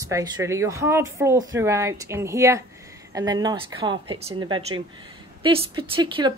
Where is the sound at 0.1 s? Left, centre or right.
Centre.